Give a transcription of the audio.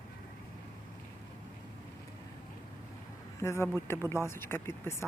Не забудьте, будь ласка, підписатися.